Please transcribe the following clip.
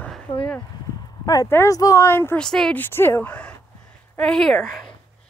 Oh yeah. Alright, there's the line for stage 2. Right here.